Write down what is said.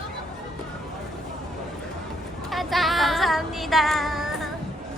가자. 감사합니다.